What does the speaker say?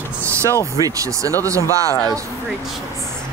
Selfridges, en dat is een warenhuis. Selfridges.